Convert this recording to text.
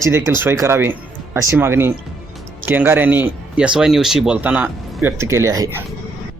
देखील सोय करावी, अशी मागणी केंगार यांनी SY न्यूजशी बोलताना व्यक्त केली आहे.